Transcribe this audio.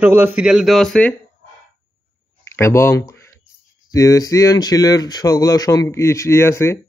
প্রশ্নগুলো সিরিয়াল দেওয়া আছে এবং সৃজনশীলের সবগুলো আছে।